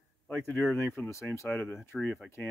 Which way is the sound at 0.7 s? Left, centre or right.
Left.